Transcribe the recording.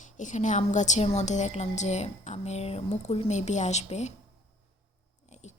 এখানে আম গাছের মধ্যে দেখলাম যে আমের মুকুল মেবি আসবে।